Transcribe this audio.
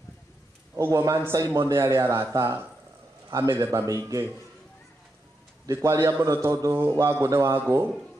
Ũguo Man Simon nĩ arĩ arata a mĩthemba mĩingĩ. Ndikwaria mũno tondũ Wangũ nĩ Wangũ.